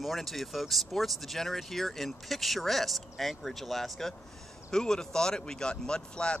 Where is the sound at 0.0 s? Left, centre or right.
Centre.